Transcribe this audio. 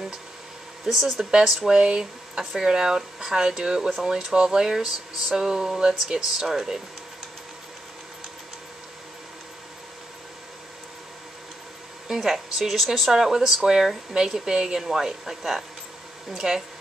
This is the best way I figured out how to do it with only 12 layers, so let's get started. Okay, so you're just going to start out with a square, make it big and white, like that. Okay?